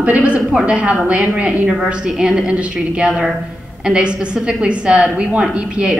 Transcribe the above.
But it was important to have a land grant university and the industry together. And they specifically said, we want EPA to